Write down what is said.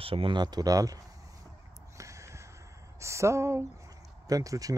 Sământ natural sau pentru cine